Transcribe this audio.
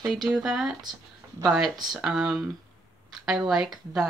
They do that, but I like the